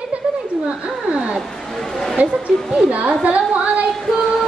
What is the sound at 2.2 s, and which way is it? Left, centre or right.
Speech, right.